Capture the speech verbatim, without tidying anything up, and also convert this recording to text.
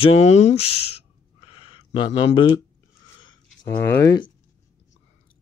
Jones, not numbered. All right.